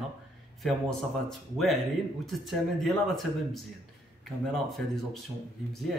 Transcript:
فيها مواصفات واعرين وحتى الثمن ديالها راه ثمن مزيان. كاميرا فيها des options اللي مزيان.